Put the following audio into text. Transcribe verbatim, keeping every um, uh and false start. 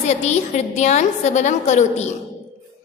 हृदयान् सबलं करोति।